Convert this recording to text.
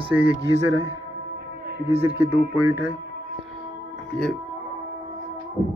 से ये गीज़र है, गीज़र के दो पॉइंट है ये।